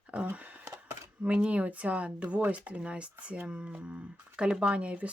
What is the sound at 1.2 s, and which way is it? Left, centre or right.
Speech, right.